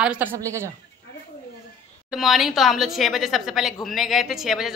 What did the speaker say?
बिस्तर सब लेके जाओ। Good morning. तो हम लोग 6 बजे सबसे पहले घूमने गए थे। 6 बजे।